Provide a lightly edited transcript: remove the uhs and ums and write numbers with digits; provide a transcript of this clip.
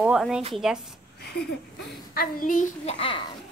And then she just Unleash the ant.